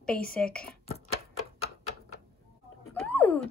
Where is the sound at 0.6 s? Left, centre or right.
Left.